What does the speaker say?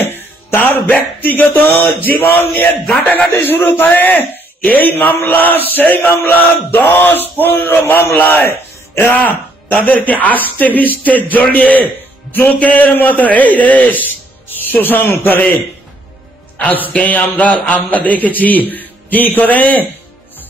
তার ব্যক্তিগত জীবন নিয়ে ঘাটাঘাটি শুরু করে। এই মামলা সেই মামলা, 10-15 মামলায় এরা তাদেরকে আষ্টে পৃষ্ঠে জড়িয়ে জোঁকের মতো এই দেশ শোষণ করে। আজকে আমরা দেখেছি কি করে।